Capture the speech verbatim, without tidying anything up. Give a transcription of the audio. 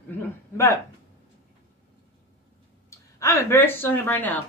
But I'm embarrassed to show him right now.